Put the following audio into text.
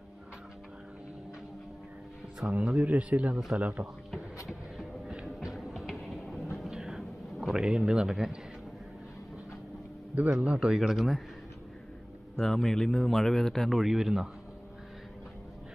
സംഗതി ഒരു രക്ഷയില്ലാത്ത സ്ഥലം കേട്ടോ. കുറേ ഉണ്ട് നടക്കാൻ. ഇത് വെള്ളം കേട്ടോ ഈ കിടക്കുന്നത്. ഇതാ മേളിൽ നിന്ന് മഴ പെയ്തിട്ടാണ്ട് ഒഴുകി വരുന്ന.